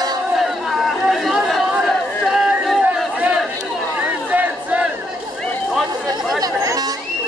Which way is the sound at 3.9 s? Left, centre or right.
Centre.